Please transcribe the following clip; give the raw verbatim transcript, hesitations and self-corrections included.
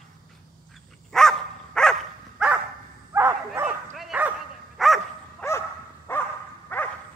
Right there, right there, right there.